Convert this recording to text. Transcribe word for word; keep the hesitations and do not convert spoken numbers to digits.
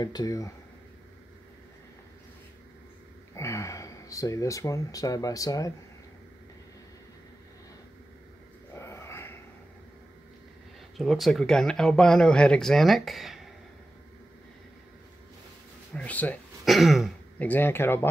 To uh, say this one side by side. So it looks like we got an albino het axanthic. Or say axanthic het albino.